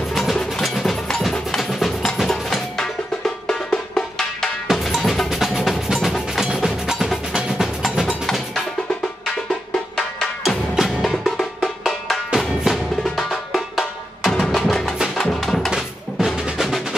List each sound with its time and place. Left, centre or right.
0.1 s music: centre
2.2 s music: centre
4.6 s drum: centre
5.3 s music: centre
9.9 s percussion: centre
12.4 s percussion: centre
13.0 s music: centre
16.3 s music: centre